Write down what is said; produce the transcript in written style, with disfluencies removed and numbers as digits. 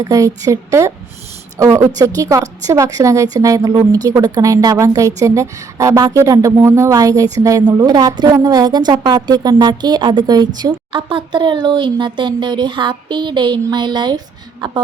കഴിച്ചിട്ട് ഉച്ചയ്ക്ക് കുറച്ച് ഭക്ഷണം കഴിച്ചിട്ടുണ്ടായിരുന്നുള്ളൂ. ഉണ്ണിക്ക് കൊടുക്കണതിന്റെ അവൻ കഴിച്ചതിന്റെ ബാക്കി 2-3 വായ കഴിച്ചിട്ടുണ്ടായിരുന്നുള്ളൂ. രാത്രി വന്ന് വേഗം ചപ്പാത്തിയൊക്കെ ഉണ്ടാക്കി അത് കഴിച്ചു. അപ്പം അത്രയേ ഉള്ളൂ ഇന്നത്തെ എന്റെ ഒരു happy day in my life. അപ്പോൾ.